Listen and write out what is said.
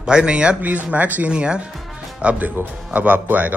भाई नहीं यार प्लीज मैक्स, ये नहीं यार। अब देखो, अब आपको आएगा।